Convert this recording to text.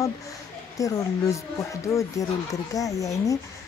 ديروا اللوز بوحدو، ديروا الكركاع، يعني.